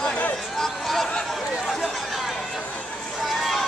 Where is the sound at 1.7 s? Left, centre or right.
Centre.